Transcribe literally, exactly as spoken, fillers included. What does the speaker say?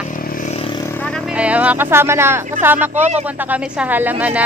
Ayan, mga kasama na kasama ko, papunta kami sa halaman.